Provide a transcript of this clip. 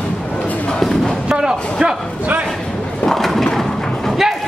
Kör då! Kör! Yes!